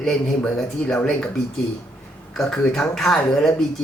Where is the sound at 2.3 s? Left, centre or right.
Centre.